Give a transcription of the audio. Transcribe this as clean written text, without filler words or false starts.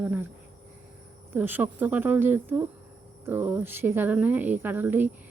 না আর কি। তো শক্ত কাঁঠাল যেহেতু, তো সে কারণে এই কাঁঠালটি।